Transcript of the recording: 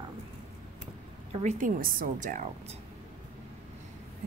Everything was sold out. I